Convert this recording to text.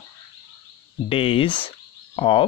days of.